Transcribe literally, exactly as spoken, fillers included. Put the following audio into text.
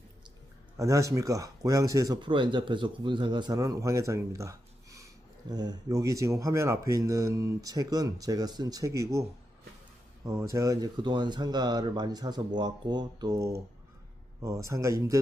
안녕하십니까. 고양시에서 프로 엔잡에서 구분상가 사는 황 회장입니다. 예, 여기 지금 화면 앞에 있는 책은 제가 쓴 책이고, 어, 제가 이제 그동안 상가를 많이 사서 모았고, 또, 어, 상가 임대